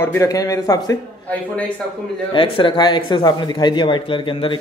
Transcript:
और भी रखे हैं मेरे हिसाब से। आईफोन X आपको मिल जाएगा। X रखा है, XS आपने दिखाई दिया व्हाइट कलर के अंदर।